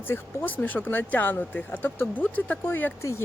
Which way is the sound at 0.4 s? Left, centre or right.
Left.